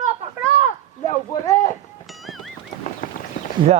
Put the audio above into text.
પકડો. લે, ઉભો રે. લે.